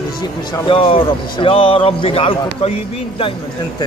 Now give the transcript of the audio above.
يجيك ان شاء الله. يا رب يا رب يجعلكم طيبين دايما. انت.